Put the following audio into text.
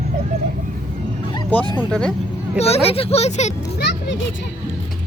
পস কোনটা রে? এটা না?